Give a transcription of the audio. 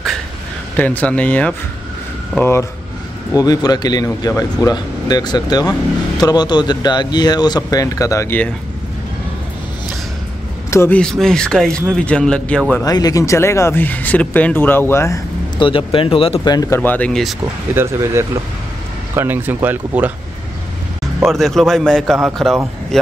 Tension नहीं है अब। और वो भी पूरा क्लीन हो गया भाई पूरा, देख सकते हो। थोड़ा बहुत वो जो दागी है वो सब पेंट का दागी है। तो अभी इसमें भी जंग लग गया हुआ है भाई, लेकिन चलेगा अभी, सिर्फ पेंट उड़ा हुआ है। तो जब पेंट होगा तो पेंट करवा देंगे इसको। इधर से भी देख लो कंडेंसिंग कॉइल को पूरा। और देख लो भाई मैं कहाँ खड़ा हूँ।